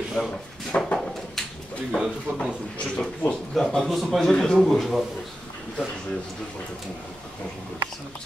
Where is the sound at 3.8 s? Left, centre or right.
Centre.